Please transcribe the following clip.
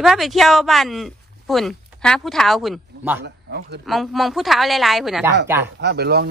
พาไปเที่ยวบ้านพุ่น หาผู้เฒ่าพุ่น มา เอาขึ้น มองผู้เฒ่าหลายๆ พุ่นน่ะ จ้า จ้า พาไปลอง